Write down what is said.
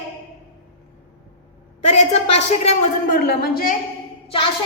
तर याचं 500 ग्रॅम वजन भरलं म्हणजे 400.